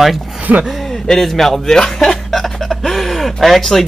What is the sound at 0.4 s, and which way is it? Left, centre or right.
Speech, right.